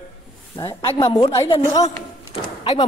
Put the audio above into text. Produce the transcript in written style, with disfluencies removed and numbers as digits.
Đấy, anh mà muốn ấy lên nữa, anh mà.